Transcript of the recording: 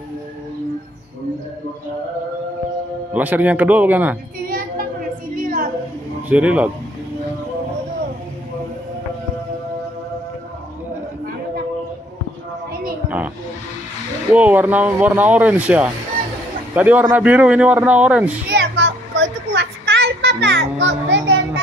Laser yang kedua bagaimana? Masih lihat, Papa, masih reload. Masih reload. Ini. Ah. Wow, warna orange ya. Tadi warna biru, ini warna orange. Iya, kok itu kuat sekali, Papa. Kok beda yang